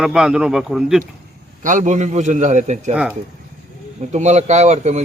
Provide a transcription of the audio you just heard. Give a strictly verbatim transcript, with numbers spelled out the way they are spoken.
बांधून उभा करून देतो. काल भूमिपूजन झालं त्यांच्या हा. हस्ते, मग तुम्हाला काय वाटतं? म्हणजे?